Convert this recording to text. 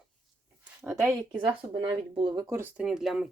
А деякі засоби навіть були використані для миття.